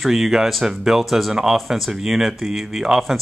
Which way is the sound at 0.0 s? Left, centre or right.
Centre.